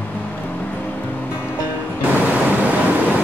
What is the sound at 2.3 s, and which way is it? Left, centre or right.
Vehicle, centre.